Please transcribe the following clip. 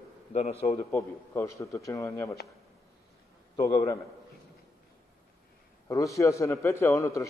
Da nas ovde pobiju, kao što je to činila Njemačka toga vremena. Rusija se ne petlja u unutrašnje